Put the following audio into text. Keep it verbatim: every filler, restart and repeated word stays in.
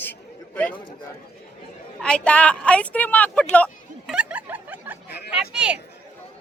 ಆಯ್ತಾ? Ice cream ಹಾಕ್ಬಿಟ್ಲು. Happy.